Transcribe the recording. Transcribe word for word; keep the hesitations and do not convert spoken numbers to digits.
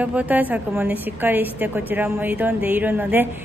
予防対策もね、しっかりしてこちらも挑んでいるので。